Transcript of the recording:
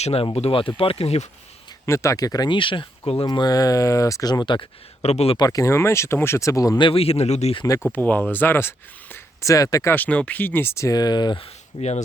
Починаємо будувати паркінгів. Не так, як раніше, коли ми, скажімо так, робили паркінги менше, тому що це було невигідно, люди їх не купували. Зараз це така ж необхідність, я не